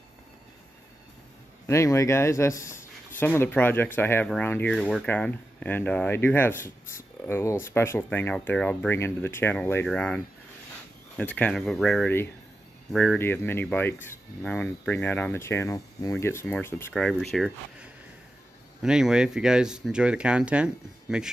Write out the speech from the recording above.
But anyway, guys, that's some of the projects I have around here to work on. And I do have a little special thing out there I'll bring into the channel later on. It's kind of a rarity of mini bikes. And I want to bring that on the channel when we get some more subscribers here. But anyway, if you guys enjoy the content, make sure